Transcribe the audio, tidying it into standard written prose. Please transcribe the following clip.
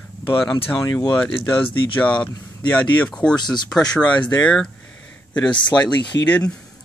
But I'm telling you what, it does the job. The idea, of course, is pressurized air that is slightly heated.